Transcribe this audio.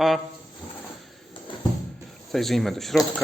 Zajrzyjmy do środka.